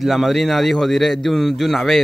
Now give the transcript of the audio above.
La madrina dijo de una vez.